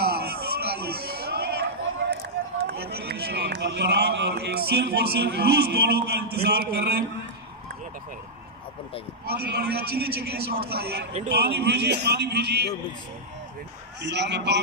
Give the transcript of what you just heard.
पराग और सिर्फ और सिर्फ लूज बॉलों का इंतजार कर रहे हैं। बहुत ही बढ़िया chilli chicken shot था ये। पानी भेजिए, पानी भेजिए। फील्डिंग में।